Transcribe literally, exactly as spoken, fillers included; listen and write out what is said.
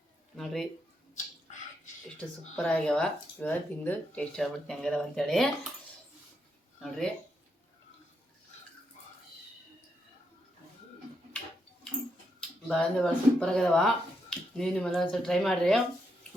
ನೋಡ್ರಿ, ಎಷ್ಟು ಸೂಪರ್ ಆಗ್ಯಾವ. ಇವಾಗ ತಿಂದು ಟೇಸ್ಟ್ ಹೇಳ್ಬಿಡ್ತೀನಿ ಹೆಂಗದಾವ ಅಂತೇಳಿ. ನೋಡ್ರಿ, ಭಾಳ ಅಂದ್ರೆ ಭಾಳ ಸೂಪರ್ ಆಗ್ಯದವ. ನೀವು ನಿಮ್ಮೆಲ್ಲ ಒಂದ್ಸಲ ಟ್ರೈ ಮಾಡಿರಿ.